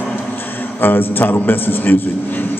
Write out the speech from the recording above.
It's entitled Message Music.